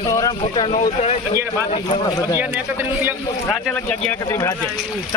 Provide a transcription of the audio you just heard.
11 35, 11 ને 31 રૂપિયા રાજ્ય લગી, 11 31 રાજ્ય.